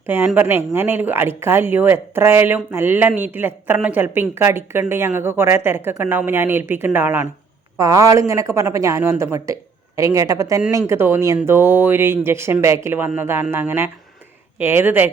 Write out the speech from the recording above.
അപ്പോൾ ഞാൻ പറഞ്ഞു, എങ്ങനെയാലും അടിക്കാനില്ലയോ, എത്രയായാലും നല്ല നീറ്റിൽ എത്ര എണ്ണം ചിലപ്പോൾ എനിക്ക് അടിക്കണ്ട്, ഞങ്ങൾക്ക് കുറേ തിരക്കൊക്കെ ഉണ്ടാകുമ്പോൾ ഞാൻ ഏൽപ്പിക്കേണ്ട ആളാണ്. അപ്പോൾ ആ ആളിങ്ങനെയൊക്കെ പറഞ്ഞപ്പോൾ ഞാനും അന്തം വിട്ട്. കാര്യം കേട്ടപ്പോൾ തന്നെ എനിക്ക് തോന്നി എന്തോ ഒരു ഇഞ്ചക്ഷൻ ബാക്കിൽ വന്നതാണെന്ന്. അങ്ങനെ ഏത്.